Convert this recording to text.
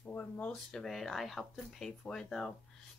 For most of it. I helped him pay for it though.